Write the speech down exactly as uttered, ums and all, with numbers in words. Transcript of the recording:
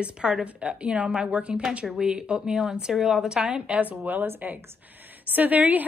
Part of, uh, you know, my working pantry. We eat oatmeal and cereal all the time, as well as eggs. So there you have